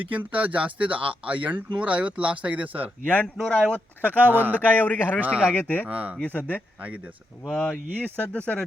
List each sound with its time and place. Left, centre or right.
0.0 s speech: right
3.3 s speech: centre
4.2 s speech: right
4.8 s speech: left
5.2 s speech: right
5.5 s speech: left
5.8 s speech: right
6.2 s speech: left
7.4 s speech: centre
7.9 s speech: left